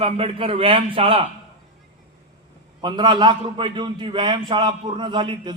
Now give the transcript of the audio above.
आंबेडकर व्यायामशाळा 15 लाख रुपये देऊन ती व्यायामशाळा पूर्ण झाली.